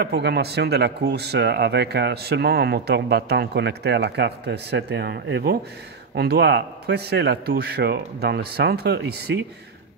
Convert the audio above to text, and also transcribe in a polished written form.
La programmation de la course avec seulement un moteur battant connecté à la carte 7.1 Evo, on doit presser la touche dans le centre ici.